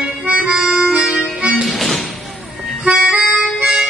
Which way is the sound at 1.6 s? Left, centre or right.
Centre.